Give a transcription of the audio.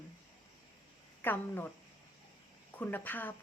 กำหนด คุณภาพ